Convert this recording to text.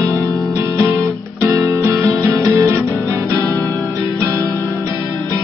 (no speech)